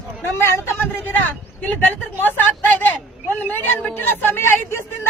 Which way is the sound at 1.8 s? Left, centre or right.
Left.